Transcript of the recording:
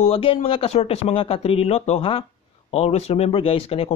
Again, mga kaswertes, mga ka-3D Lotto, ha? Always remember guys, kani akong